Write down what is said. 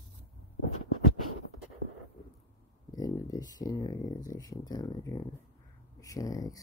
In addition, organization damage and.